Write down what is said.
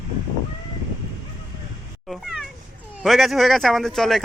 হয়ে গেছে, হয়ে গেছে আমাদের, চলো।